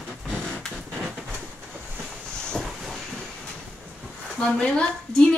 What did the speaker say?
Manuela, dine.